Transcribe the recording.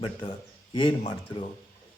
But ಏನು ಮಾಡ್ತಿರೋ?